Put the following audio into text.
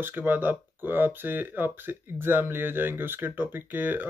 उसके बाद आपको आपसे एग्ज़ाम लिए जाएंगे उसके टॉपिक के।